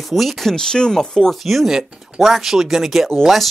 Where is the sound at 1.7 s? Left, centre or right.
Centre.